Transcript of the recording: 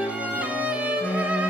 (no speech)